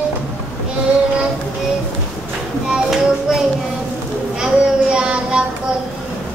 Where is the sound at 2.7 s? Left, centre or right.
Centre.